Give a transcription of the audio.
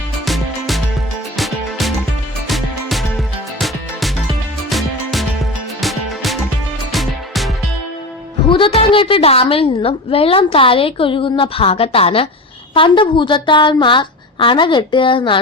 ഭൂതത്താൻകെട്ട് ഡാമിൽ നിന്നും വെള്ളം താഴേക്കൊഴുകുന്ന ഭാഗത്താണ് പണ്ട് ഭൂതത്താന്മാർ അണ കെട്ടിയതെന്നാണ്.